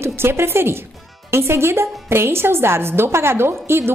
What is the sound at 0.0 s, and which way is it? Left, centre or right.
A woman's voice, right.